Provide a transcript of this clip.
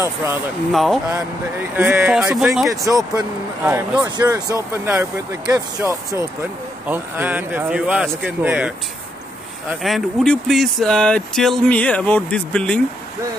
Rather. Now? And I think it's open. Oh, I'm not sure it's open now, but the gift shop's open. Okay. And if you ask in there. And would you please tell me about this building?